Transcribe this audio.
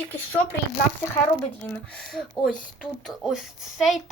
Тільки що приєднався Херобрін. Ось тут ось цей.